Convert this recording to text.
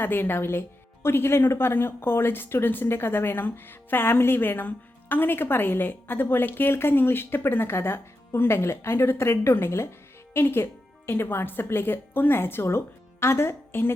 കഥയുണ്ടാവില്ലേ? ഒരിക്കലും എന്നോട് പറഞ്ഞു കോളേജ് സ്റ്റുഡൻസിന്റെ കഥ വേണം, ഫാമിലി വേണം, അങ്ങനെയൊക്കെ പറയില്ലേ. അതുപോലെ കേൾക്കാൻ നിങ്ങൾ ഇഷ്ടപ്പെടുന്ന കഥ ഉണ്ടെങ്കിൽ, അതിന്റെ ഒരു ത്രെഡ് ഉണ്ടെങ്കിൽ എനിക്ക് എന്റെ വാട്സപ്പിലേക്ക് ഒന്ന് അയച്ചോളൂ. അത് എന്നെ.